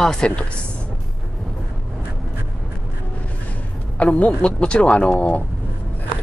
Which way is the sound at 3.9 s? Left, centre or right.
Left.